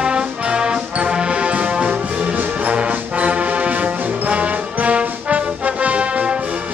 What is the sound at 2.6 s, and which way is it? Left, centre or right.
Brass instrument, right.